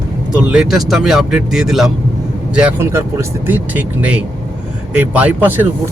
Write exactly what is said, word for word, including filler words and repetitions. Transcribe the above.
তো লেটেস্ট আমি আপডেট দিয়ে দিলাম যে এখনকার পরিস্থিতি ঠিক নেই। এই বাইপাসের উপর।